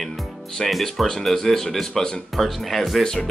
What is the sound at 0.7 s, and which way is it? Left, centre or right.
Speech, centre.